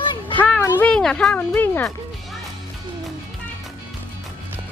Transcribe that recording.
ถ้ามันวิ่งอ่ะถ้ามันวิ่งอ่ะ